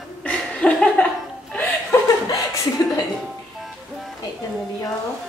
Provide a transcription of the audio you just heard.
くすぐったいね。はい、じゃあ塗るよ。